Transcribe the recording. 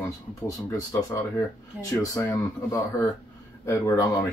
Pull some good stuff out of here. Yeah. She was saying about her Edward. I'm a